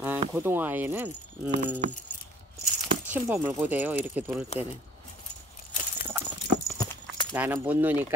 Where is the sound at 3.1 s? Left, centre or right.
Centre.